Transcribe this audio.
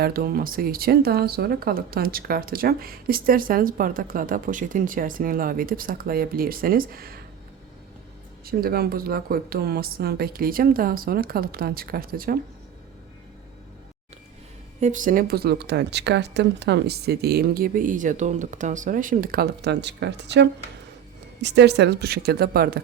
Donması için daha sonra kalıptan çıkartacağım. İsterseniz bardakla da poşetin içerisine ilave edip saklayabilirsiniz. Şimdi ben buzluğa koyup donmasını bekleyeceğim. Daha sonra kalıptan çıkartacağım. Hepsini buzluktan çıkarttım. Tam istediğim gibi iyice donduktan sonra şimdi kalıptan çıkartacağım. İsterseniz bu şekilde bardak.